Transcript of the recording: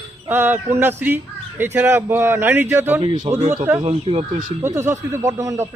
কন্যাশ্রী, এছাড়া নারী নির্যাতন, বধূ হত্যা, তথ্য সংস্কৃতি বর্ধমান দপ্তর।